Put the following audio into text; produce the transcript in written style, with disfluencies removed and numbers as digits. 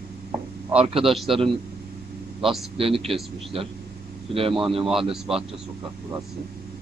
Arkadaşların lastiklerini kesmişler. Süleymaniye Mahallesi Bahçe Sokak burası.